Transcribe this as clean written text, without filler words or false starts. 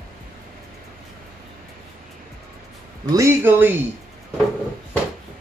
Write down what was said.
Legally.